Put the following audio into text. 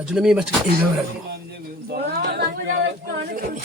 তার জন্য আমি এই মাছটাকে এইভাবে রাখবো।